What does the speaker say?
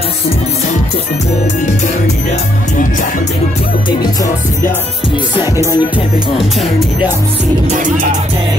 Across the board, we burn it up. Drop a little pickle, baby, toss it up. Slacking on your pimpin', turn it up. See the money in the bag.